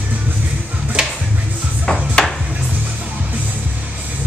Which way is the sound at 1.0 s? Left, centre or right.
Centre.